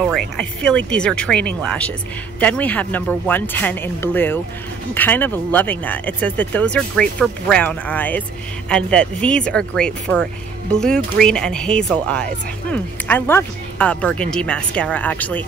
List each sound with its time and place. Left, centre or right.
0.4 s speech: centre